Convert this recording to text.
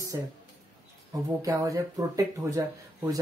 है वो क्या हो जाए, प्रोटेक्ट हो जाए।